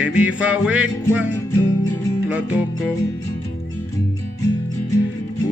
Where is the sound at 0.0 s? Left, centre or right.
Centre.